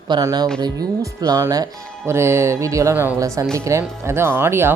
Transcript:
சூப்பரான ஒரு யூஸ்ஃபுல்லான ஒரு வீடியோவில் நான் உங்களை சந்திக்கிறேன். அதுவும் ஆடி.